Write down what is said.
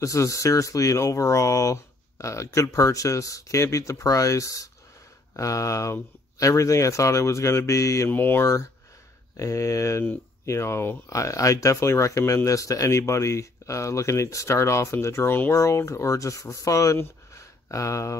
This is seriously an overall good purchase. Can't beat the price. Everything I thought it was going to be and more. And, you know, I definitely recommend this to anybody looking to start off in the drone world or just for fun.